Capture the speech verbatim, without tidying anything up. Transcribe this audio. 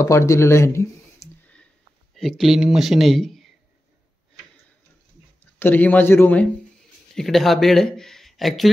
कपाट दिलेलं आहे ह्यांनी. एक क्लिनिंग मशीन आहे ही. तर ही माझी रूम आहे. इकडे हा बेड आहे ॲक्च्युली.